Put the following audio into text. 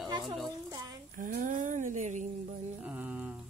Has a ring band. Ah, nalay ring ba na? Ah.